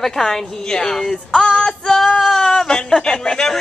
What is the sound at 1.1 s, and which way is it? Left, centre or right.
Female singing, left.